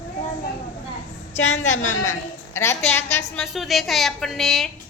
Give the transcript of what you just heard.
ચાંદા મામા. રાતે આકાશમાં શું દેખાય આપણને?